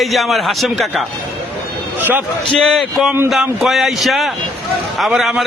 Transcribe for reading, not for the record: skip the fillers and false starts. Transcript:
এই যে আমার হাসেম কাকা সবচেয়ে কম দাম কয় আইসা, আবার আমার।